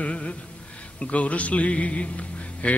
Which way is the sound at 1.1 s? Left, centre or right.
Left.